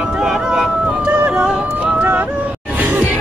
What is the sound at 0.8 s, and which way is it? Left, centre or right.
Yodeling, centre.